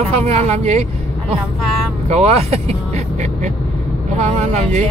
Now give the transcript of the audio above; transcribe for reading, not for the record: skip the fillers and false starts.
Farm anh làm gì? Anh làm farm. Cậu ơi. Ở farm anh làm gì?